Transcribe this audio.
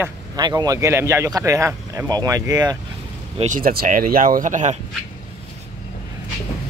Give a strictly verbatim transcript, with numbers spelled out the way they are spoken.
Hai con ngoài kia là em giao cho khách rồi ha, em bỏ ngoài kia vệ sinh sạch sẽ để giao cho khách ha.